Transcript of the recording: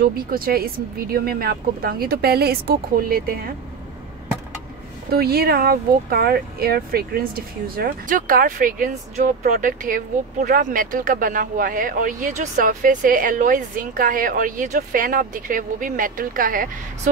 जो भी कुछ है इस वीडियो में मैं आपको बताऊंगी। तो पहले इसको खोल लेते हैं। तो ये रहा वो car air fragrance diffuser. जो कार फ्रेग्रेंस जो प्रोडक्ट है वो पूरा मेटल का बना हुआ है और ये जो सरफेस है एलॉय जिंक का है और ये जो फैन आप दिख रहे हैं वो भी मेटल का है।